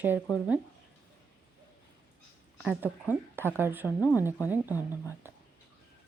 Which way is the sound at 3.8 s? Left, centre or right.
Centre.